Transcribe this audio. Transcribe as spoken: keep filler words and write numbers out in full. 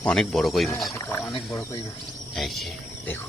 অনেক বড় কই মাছ। অনেক বড় কই মাছ। এই যে দেখুন।